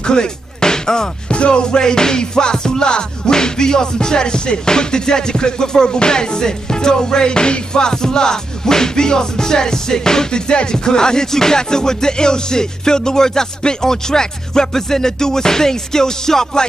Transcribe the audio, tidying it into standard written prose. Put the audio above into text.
Click. Do, re, mi, fa, sol, la. We be on some cheddar shit. Quick to dead your click with verbal medicine. Do, re, mi, fa, sol, la. We be on some cheddar shit. Quick to dead your click. I hit you cats with the ill shit. Feel the words I spit on tracks. Represent the do his thing. Skills sharp like.